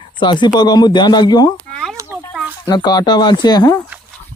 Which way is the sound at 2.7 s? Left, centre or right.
Centre.